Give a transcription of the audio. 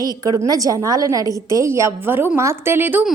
ఇక్కడున్న జనాలను అడిగితే ఎవ్వరూ మాకు తెలీదు.